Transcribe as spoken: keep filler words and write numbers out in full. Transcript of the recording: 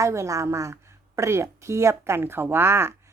เวลามาเปรียบเทียบกันค่ะว่า